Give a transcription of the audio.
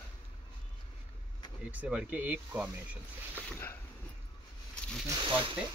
एक से बढ़ के एक कॉम्बिनेशन है। बुकिंग स्पॉट पे।